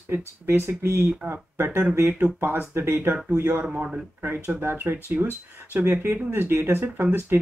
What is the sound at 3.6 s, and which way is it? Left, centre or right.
Speech, centre.